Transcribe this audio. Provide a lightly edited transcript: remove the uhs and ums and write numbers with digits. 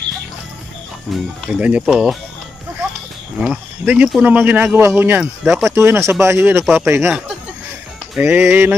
Tignan niyo po, oh. Hindi niyo po naman ginagawa ho niyan. Dapat ho nasa bahay ho, nagpapahinga. Eh,